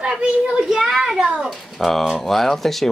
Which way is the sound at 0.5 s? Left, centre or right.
Centre.